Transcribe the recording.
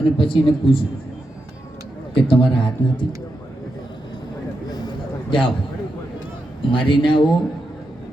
અને પછી એને પૂછ્યું કે તમારા હાથ નથી, જાઓ મારીને આવો.